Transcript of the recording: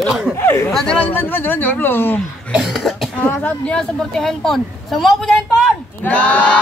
Lanjut, lanjut, lanjut, lanjut, lanjut, belum. Salah satunya seperti handphone. Semua punya handphone? Enggak.